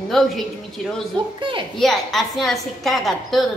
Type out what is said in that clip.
Novo jeito de mentiroso. Por quê? E a senhora se caga toda.